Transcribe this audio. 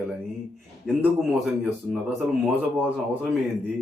ఎందుకు మోసం చేస్తున్నారు? అసలు మోసపోవాల్సిన అవసరం ఏంది?